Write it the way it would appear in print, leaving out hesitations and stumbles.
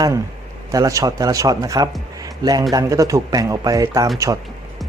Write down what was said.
แต่ละช็อตแต่ละช็อตนะครับ แรงดันก็จะถูกแบ่งออกไปตามช็อต